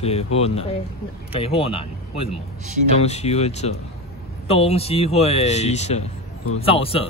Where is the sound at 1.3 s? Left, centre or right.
Centre.